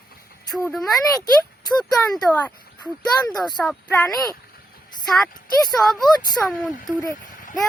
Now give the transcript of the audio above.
ছুট মানে কি ছুটন্ত আর ফুটন্ত সব প্রাণে, সাতটি সবুজ সমুদ্রে।